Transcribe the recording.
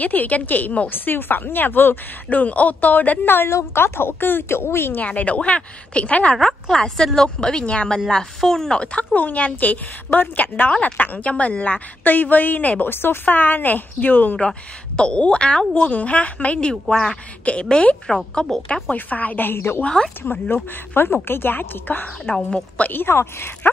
Giới thiệu cho anh chị một siêu phẩm nhà vườn, đường ô tô đến nơi luôn, có thổ cư, chủ quyền nhà đầy đủ ha. Thiện thấy là rất là xinh luôn, bởi vì nhà mình là full nội thất luôn nha anh chị. Bên cạnh đó là tặng cho mình là tivi nè, bộ sofa nè, giường rồi tủ áo quần ha, máy điều hòa, kệ bếp, rồi có bộ cáp wifi đầy đủ hết cho mình luôn, với một cái giá chỉ có đầu 1 tỷ thôi. Rất